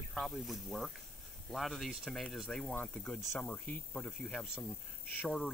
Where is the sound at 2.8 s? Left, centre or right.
Left.